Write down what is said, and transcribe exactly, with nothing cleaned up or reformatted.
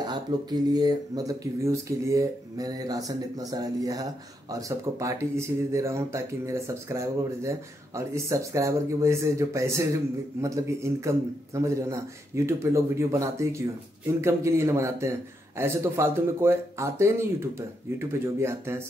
आप लोग के लिए मतलब कि व्यूज़ के लिए मैंने राशन इतना सारा लिया है और सबको पार्टी इसीलिए दे रहा हूँ ताकि मेरे सब्सक्राइबर बढ़ जाए और इस सब्सक्राइबर की वजह से जो पैसे मतलब कि इनकम, समझ रहे हो ना, यूट्यूब पे लोग वीडियो बनाते ही क्यों हैं, इनकम के लिए ना बनाते हैं। ऐसे तो फालतू में कोई आते ही नहीं यूट्यूब पे। यूट्यूब पे जो भी आते हैं।